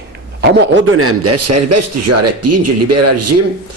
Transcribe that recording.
Ama o dönemde serbest ticaret deyince liberalizm.